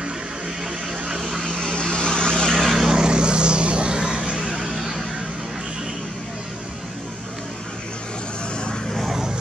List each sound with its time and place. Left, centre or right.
1.6 s vehicle: left
2.5 s vehicle: centre
2.9 s vehicle: right
4.6 s vehicle: centre